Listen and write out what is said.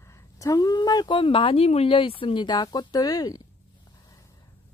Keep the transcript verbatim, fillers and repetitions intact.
정말 꽃 많이 물려 있습니다. 꽃들.